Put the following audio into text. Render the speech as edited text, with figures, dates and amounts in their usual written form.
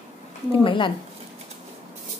Tích mấy lần?